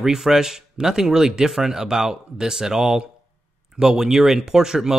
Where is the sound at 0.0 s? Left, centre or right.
Centre.